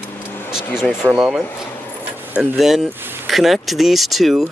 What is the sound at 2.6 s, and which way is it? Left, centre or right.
Speech, centre.